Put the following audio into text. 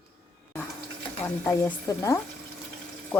వంట చేస్తున్నా.